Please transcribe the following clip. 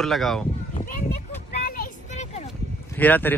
लगाओ। देखो पहले इस तरह करो। हीरा तेरी।